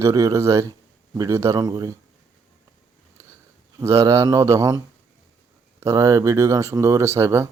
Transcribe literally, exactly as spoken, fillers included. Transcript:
ধরি যাই ভিডিও ধারণ করি। যারা ন দেখুন তারা এই ভিডিও গান সুন্দর করে চাইবা।